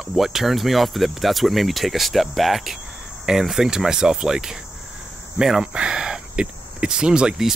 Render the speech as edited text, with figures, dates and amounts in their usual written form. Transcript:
What turns me off, but that's what made me take a step back and think to myself, like, man, it seems like these